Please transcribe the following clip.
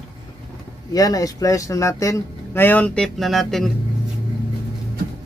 Yan, na-splice na natin. Ngayon, tape na natin.